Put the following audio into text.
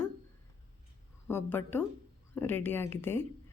ಒಬ್ಬಟ್ಟು ರೆಡಿಯಾಗಿದೆ.